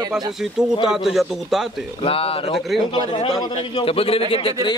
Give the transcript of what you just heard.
Pasa? Si tú gustaste, ya tú gustaste. Claro. Te escriben, tú gustaste. Te puede escribir quien te escriba.